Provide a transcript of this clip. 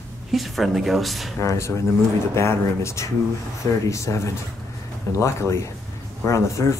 He's a friendly ghost. All right, so in the movie, the bad room is 237. And luckily, we're on the third